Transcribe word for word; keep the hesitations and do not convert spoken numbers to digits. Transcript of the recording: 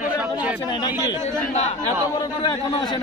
এত বড় গরু এখনো আসে।